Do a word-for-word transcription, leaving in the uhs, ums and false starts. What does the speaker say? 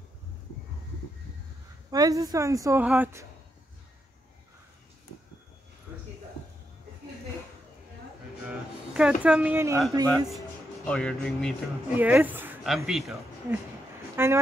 Why is the sun so hot? Can you tell me your name, Uh, but- please? Oh, you're doing me too? Yes. I'm Peter. And